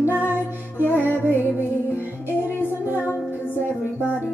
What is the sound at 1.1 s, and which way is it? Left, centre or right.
Music, left.